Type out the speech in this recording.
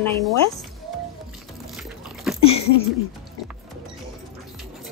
Nine West.